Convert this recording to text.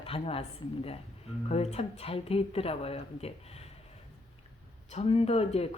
다녀왔습니다. 거기 참 잘 돼 있더라고요. 이제 좀 더 이제.